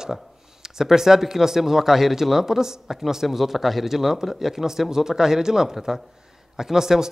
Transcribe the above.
Tá? Você percebe que nós temos uma carreira de lâmpadas, aqui nós temos outra carreira de lâmpada e aqui nós temos outra carreira de lâmpada, tá? Aqui nós temos